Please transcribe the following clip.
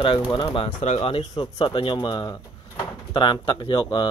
ស្រូវបងប្អូនណាបាទស្រូវអស់នេះសុទ្ធតែខ្ញុំត្រាំទឹកយក។